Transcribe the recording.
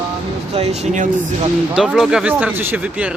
Tutaj się nie odzywa. Do vloga wystarczy się wypierdolić.